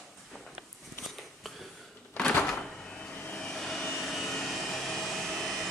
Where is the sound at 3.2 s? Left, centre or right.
Centre.